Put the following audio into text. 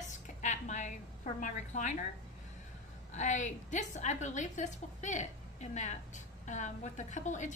For my recliner. I believe this will fit in that with a couple inches.